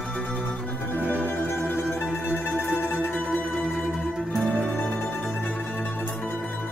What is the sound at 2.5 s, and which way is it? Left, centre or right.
Mandolin, centre.